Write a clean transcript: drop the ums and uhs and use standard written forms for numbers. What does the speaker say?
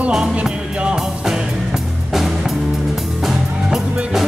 Columbia, New York State.